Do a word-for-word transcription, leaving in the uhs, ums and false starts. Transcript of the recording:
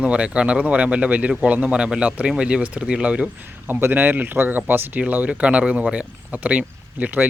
എന്ന് പറയാം. കിണറെന്ന് പറയാൻ പറ്റില്ല, വലിയൊരു കുളം എന്ന് പറയാൻ പറ്റില്ല. അത്രയും വലിയ വിസ്തൃതിയുള്ള ഒരു അമ്പതിനായിരം ലിറ്ററൊക്കെ കപ്പാസിറ്റിയുള്ള ഒരു കിണർ എന്ന് പറയാം. അത്രയും ലിറ്റർ.